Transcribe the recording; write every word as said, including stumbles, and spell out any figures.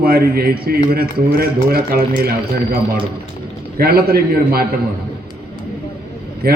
മാതിരി ജയിച്ച് ഇവരെ ദൂരെ ദൂരെ കളഞ്ഞതിൽ അവസാനിക്കാൻ പാടുള്ളൂ. കേരളത്തിൽ ഇനി ഒരു മാറ്റം വേണം.